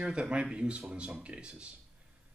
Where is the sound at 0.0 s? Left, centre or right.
Centre.